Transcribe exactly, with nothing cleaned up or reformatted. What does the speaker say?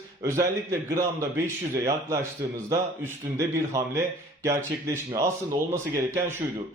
Özellikle gramda beş yüze yaklaştığımızda üstünde bir hamle gerçekleşmiyor. Aslında olması gereken şuydu.